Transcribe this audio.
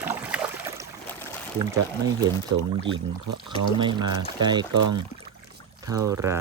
คุณจะไม่เห็นสมหญิง เพราะเขาไม่มาใกล้กล้องเท่าไหร่